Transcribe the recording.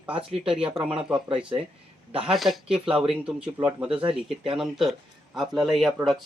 5 litre या प्रमाणात वापरायचं आहे. 10% फ्लावरिंग तुमची प्लॉटमध्ये झाली की त्यानंतर आपल्याला या प्रोडक्ट.